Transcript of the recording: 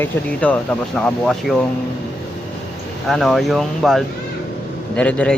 Dito, tapos nakabukas yung valve, dire-diretso.